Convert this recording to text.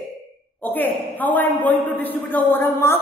Okay, how I am going to distribute the oral marks?